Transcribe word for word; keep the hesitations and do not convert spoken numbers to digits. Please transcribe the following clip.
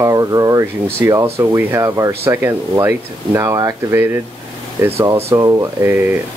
PowerGrower. As you can see, also we have our second light now activated. It's also a